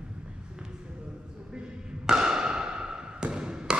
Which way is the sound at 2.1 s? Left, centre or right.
Centre.